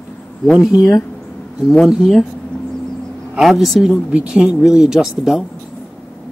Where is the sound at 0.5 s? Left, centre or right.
Centre.